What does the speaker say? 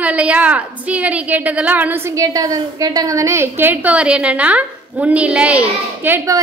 இல்லையா? ஸ்ரீஹரி கேட்டதெல்லாம் அனுசும் கேட்டாங்க தானே. கேட்பவர் என்னன்னா முன்னிலை. கேட்பவர்.